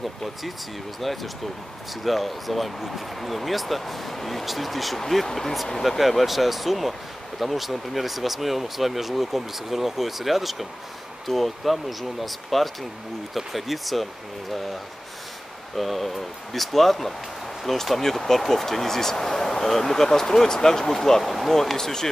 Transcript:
Платить, и вы знаете, что всегда за вами будет прикреплено место, и 4000 рублей, в принципе, не такая большая сумма, потому что, например, если возьмем с вами жилой комплекс, который находится рядышком, то там уже у нас паркинг будет обходиться бесплатно, потому что там нету парковки, они здесь, ну, когда построятся, также будет платно. Но если учесть,